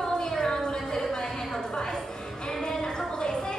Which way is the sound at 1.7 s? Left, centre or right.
Centre.